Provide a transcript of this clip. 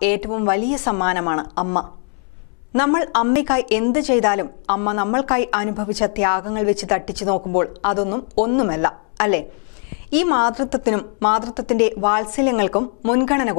ഏറ്റവും വലിയ സമ്മാനമാണ് അമ്മ. നമ്മൾ അമ്മയ്ക്കായി എന്ത് ചെയ്താലും അമ്മ നമ്മൾക്കായി അനുഭവിച്ച ത്യാഗങ്ങൾ വെച്ച് തട്ടിച്ചു നോക്കുമ്പോൾ അതൊന്നും ഒന്നുമല്ല, അല്ലേ? ഈ മാതൃത്വത്തിനും മാതൃത്വത്തിന്റെ വാത്സല്യങ്ങൾക്കും മുൻഗണന.